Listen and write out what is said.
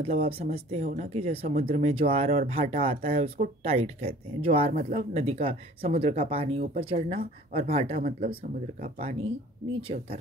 मतलब आप समझते हो ना कि जो समुद्र में ज्वार और भाटा आता है उसको टाइड कहते हैं। ज्वार मतलब नदी का, समुद्र का पानी ऊपर चढ़ना और भाटा मतलब समुद्र का पानी नीचे उतरना।